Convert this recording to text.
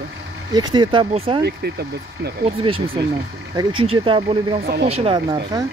Ikkita etap bo'lsa, Ikkita etap bo'lsa shunaqa. 35 ming so'mdan. Agar uchinchi etap bo'ladigan bo'lsa, qo'shiladi narxi.